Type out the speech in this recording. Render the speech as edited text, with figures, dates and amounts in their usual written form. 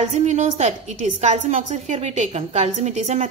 Calcium, you know that it is calcium oxide here we taken. Calcium, it is a metal.